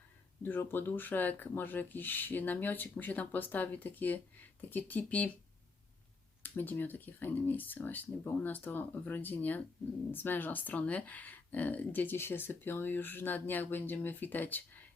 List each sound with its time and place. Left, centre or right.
0.4 s speech: left
6.4 s speech: left